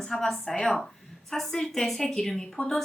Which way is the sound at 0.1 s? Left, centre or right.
Centre.